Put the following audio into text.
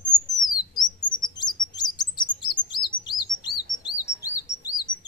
(no speech)